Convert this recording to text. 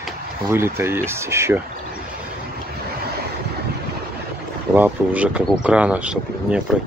Вылито есть еще. Лапы уже как у крана, чтобы не.